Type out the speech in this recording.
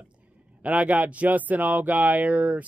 And I got Justin Allgaier,